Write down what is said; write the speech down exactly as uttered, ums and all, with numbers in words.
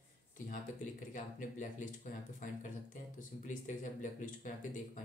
तो यहाँ पे क्लिक करके आप अपने ब्लैक लिस्ट को यहाँ पे फाइंड कर सकते हैं। तो सिंपली इस तरह से आप ब्लैक लिस्ट को यहाँ पे देख पाएंगे।